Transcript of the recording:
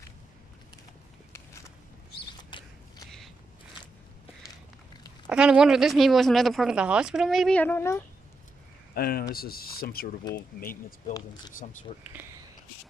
I kind of wonder if this maybe was another part of the hospital, maybe? I don't know. I don't know. This is some sort of old maintenance buildings of some sort.